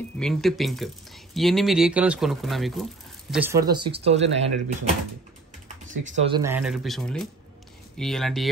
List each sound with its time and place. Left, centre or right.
0.2 s speech: centre
5.9 s speech: right
6.4 s speech: centre